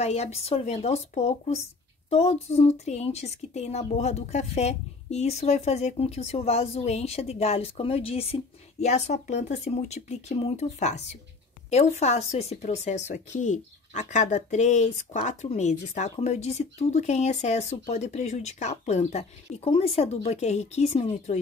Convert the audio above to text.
Vai absorvendo aos poucos todos os nutrientes que tem na borra do café, e isso vai fazer com que o seu vaso encha de galhos, como eu disse, e a sua planta se multiplique muito fácil. Eu faço esse processo aqui a cada 3, 4 meses, tá? Como eu disse, tudo que é em excesso pode prejudicar a planta. E como esse adubo aqui é riquíssimo em nitrogênio,